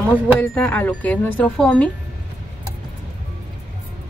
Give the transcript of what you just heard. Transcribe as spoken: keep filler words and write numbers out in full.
Damos vuelta a lo que es nuestro foamy.